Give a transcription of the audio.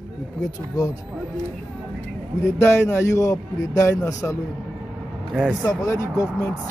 Wi pre to Gɔd. Wi de day na Europe, wi de day na Salone. Yɛs. Dis na fɔ lɛ di gɔvmɛnt